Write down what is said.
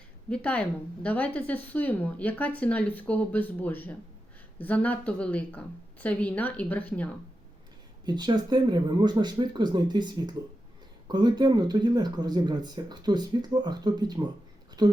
Вітаємо! Давайте з'ясуємо, яка ціна людського безбожжя. Занадто велика. Це війна і брехня. Під час темряви можна швидко знайти світло. Коли темно, тоді легко розібратися, хто світло, а хто пітьма, хто.